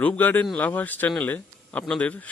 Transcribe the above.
Roof garden lovers চ্যানেলে আপনাদের।